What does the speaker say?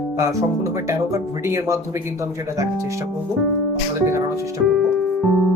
সম্পূর্ণভাবে tarot card reading এর মাধ্যমে কিন্তু আমি সেটা দেখার চেষ্টা করবো, আপনাদেরকে জানানোর চেষ্টা করবো।